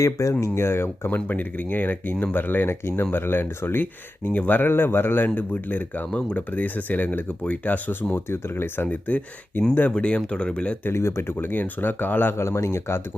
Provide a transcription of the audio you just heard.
நிறைய பேர் நீங்கள் கமெண்ட் பண்ணியிருக்கிறீங்க, எனக்கு இன்னும் வரல, எனக்கு இன்னும் வரலன்னு சொல்லி. நீங்கள் வரலன்னு வீட்டில் இருக்காமல் உங்களோட பிரதேச செயலகங்களுக்கு போயிட்டு அஸ்வெசும உத்தியோகத்தர்களை சந்தித்து இந்த விடயம் தொடர்பில் தெளிவை பெற்றுக்கொள்ளுங்க. ஏன்னு சொன்னால் காலாகாலமாக நீங்கள் காத்து